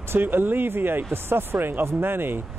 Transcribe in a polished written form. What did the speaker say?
To alleviate the suffering of many.